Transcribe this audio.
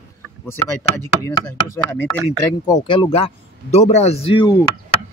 Você vai estar adquirindo essas duas ferramentas, ele entrega em qualquer lugar do Brasil.